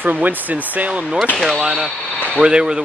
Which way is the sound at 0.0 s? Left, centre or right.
Right.